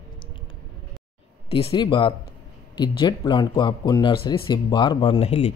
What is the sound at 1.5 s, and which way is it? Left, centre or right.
Speech, left.